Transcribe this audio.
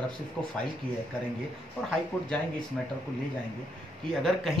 तरफ से उसको फाइल किया करेंगे और हाई कोर्ट जाएंगे, इस मैटर को ले जाएंगे कि अगर कहीं।